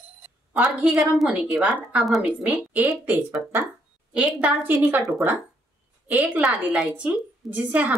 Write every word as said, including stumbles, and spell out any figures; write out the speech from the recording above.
और घी गर्म होने के बाद अब हम इसमें एक तेज पत्ता, एक दालचीनी का टुकड़ा, एक लाल इलायची जिसे हम।